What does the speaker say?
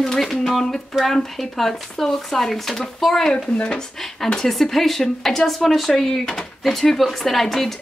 Written on with brown paper. It's so exciting. So before I open those, anticipation, I just want to show you the two books that I did